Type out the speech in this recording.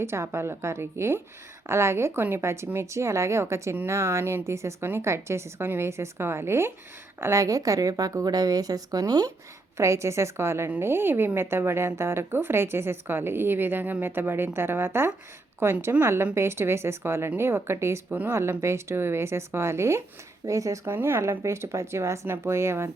చేపల కర్రీకి. అలాగే కొన్ని పచ్చిమిర్చి, అలాగే ఒక చిన్న ఆనియన్ తీసేసుకొని కట్ చేసేసుకొని వేసేసుకోవాలి. అలాగే కరివేపాకు కూడా వేసేసుకొని ఫ్రై చేసేసుకోవాలండి. ఇవి మెత్తబడేంత వరకు ఫ్రై చేసేసుకోవాలి. ఈ విధంగా మెత్తబడిన తర్వాత కొంచెం అల్లం పేస్ట్ వేసేసుకోవాలండి. 1 టీ స్పూను అల్లం పేస్ట్ వేసేసుకోవాలి. వేసేసుకొని అల్లం పేస్ట్ పచ్చి వాసన పోయేంత